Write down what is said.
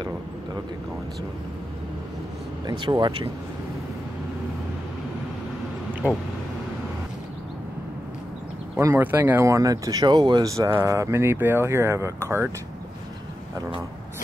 That'll get going soon. Thanks for watching. Oh, one more thing I wanted to show was a mini bale here. I have a cart. I don't know.